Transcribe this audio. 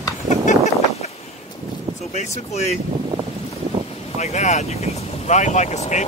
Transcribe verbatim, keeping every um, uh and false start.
So basically, like that, you can ride like a skateboard.